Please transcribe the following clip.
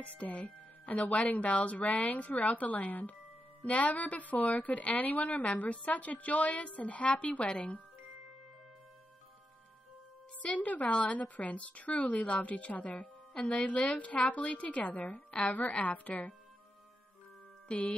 Next day, and the wedding bells rang throughout the land. Never before could anyone remember such a joyous and happy wedding. Cinderella and the prince truly loved each other, and they lived happily together ever after. The